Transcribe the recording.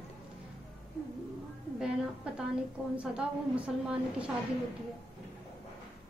बहना पता नहीं कौन सा था, वो मुसलमान की शादी होती है।